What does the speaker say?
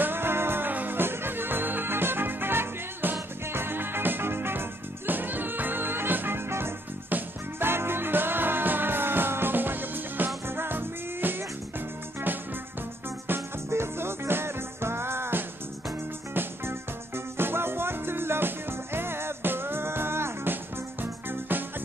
Back in love again. Back in love. When you put your arms around me, I feel so satisfied. Do I want to love you forever?